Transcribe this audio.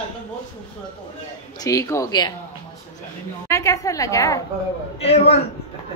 तो बहुत खूबसूरत हो गया है। ठीक हो गया। कैसा लगा? A1।